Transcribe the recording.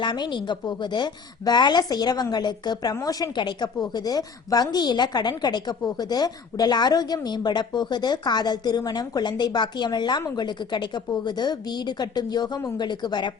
எல்லாமே நீங்க போகுது. வேலை செய்யறவங்களுக்கு ப்ரமோஷன் கிடைக்க போகுது. வங்கியில கடன் கிடைக்க போகுது. உடல் ஆரோக்கியம் மேம்பட போகுது. காதல், திருமணம், குழந்தை பாக்கியம் எல்லாம் உங்களுக்கு கிடைக்க போகுது. வீடு கட்டும் யோகம் உங்களுக்கு வர.